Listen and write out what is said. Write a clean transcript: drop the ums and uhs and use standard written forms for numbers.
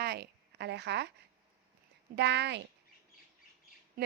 อะไรคะ ได้